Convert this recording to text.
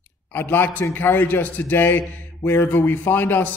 I'd like to encourage us today, wherever we find ourselves.